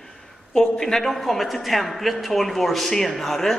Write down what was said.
Och när de kommer till templet 12 år senare.